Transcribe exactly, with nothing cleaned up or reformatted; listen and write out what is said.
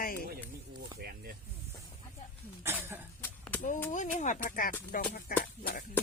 โอ้ยยังมีอูแขวนเนี่ย โอ้ยมีหอดผักกาดดองผักกาด